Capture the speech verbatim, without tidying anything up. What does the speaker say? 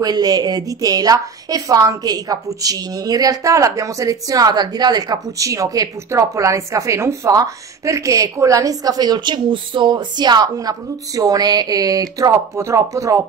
Quelle eh, di tela, e fa anche i cappuccini. In realtà l'abbiamo selezionata al di là del cappuccino, che purtroppo la Nescafè non fa, perché con la Nescafè Dolce Gusto si ha una produzione eh, troppo troppo troppo.